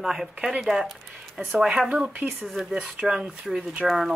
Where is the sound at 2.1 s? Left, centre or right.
Right.